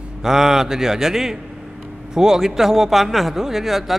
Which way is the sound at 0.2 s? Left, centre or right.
Centre.